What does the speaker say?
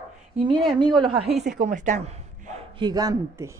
Y miren, amigos, los ajíes como están. Gigantes.